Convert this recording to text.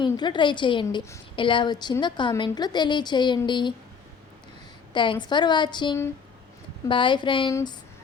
ఇంట్లో ట్రై చేయండి. ఎలా వచ్చిందో కామెంట్లో తెలియచేయండి. Thanks for watching. Bye friends.